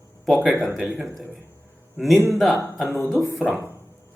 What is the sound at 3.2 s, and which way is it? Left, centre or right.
Speech, right.